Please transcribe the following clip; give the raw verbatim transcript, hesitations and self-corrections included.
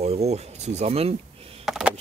Euro zusammen.